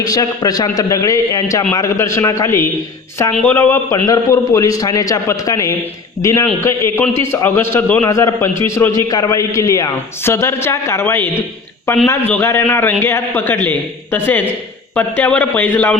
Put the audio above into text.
निरीक्षक प्रशांत डगळे यांच्या मार्गदर्शनाखाली सांगोला व पंढरपूर पोलीस ठाण्याच्या पथकाने दिनांक 29 ऑगस्ट 2025 रोजी कारवाई केली आहे. सदरच्या कारवाईत 50 जुगाऱ्यांना रंगेहात पकडले, तसेच पत्त्यावर पैज लावणे.